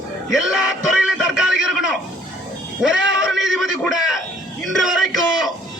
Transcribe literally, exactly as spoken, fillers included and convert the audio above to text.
எல்லா துறையிலும் தற்காலிகம் இருக்கணும். ஒரே ஒரு நீதிபதி கூட இன்று வரைக்கும்.